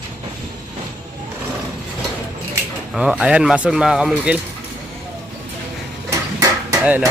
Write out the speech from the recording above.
Oh, ayan, mason mga kamungkil. Ayan, oh.